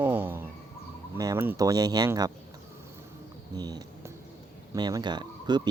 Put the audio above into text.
แม่มันโตใหญ่แฮงครับ นี่ แม่มันก็คือปี